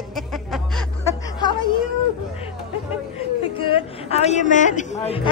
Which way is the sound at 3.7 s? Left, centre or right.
Centre.